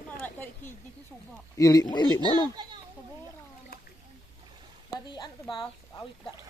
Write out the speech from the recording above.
Nak cari kijing ni subak. Ilik, ilik mano? Dari anu tu, Bas, awit dak.